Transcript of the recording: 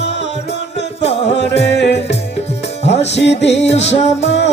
তরে। হাসি দিশা।